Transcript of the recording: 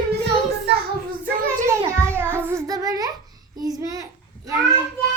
Olduğunda havuzda olacak ya. Havuzda böyle yüzme yani.